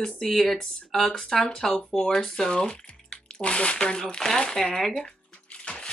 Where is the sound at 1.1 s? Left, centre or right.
Centre.